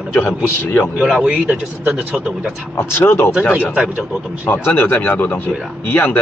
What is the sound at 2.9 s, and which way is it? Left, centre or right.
Speech, left.